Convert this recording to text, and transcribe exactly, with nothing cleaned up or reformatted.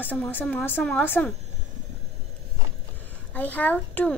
Awesome, awesome, awesome, awesome. I have to.